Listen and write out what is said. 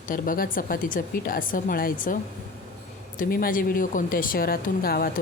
तर बघा, चपातीचं पीठ असं मळायचं. तुम्ही माझे व्हिडिओ कोणत्या शहरातून, गावातून.